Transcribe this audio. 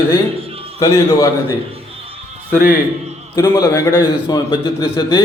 Kaliyuga వారినిధి Shri Tirumala Venkateswara Swamy పద్యత్రిశతి.